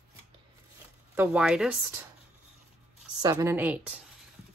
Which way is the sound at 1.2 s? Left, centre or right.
Centre.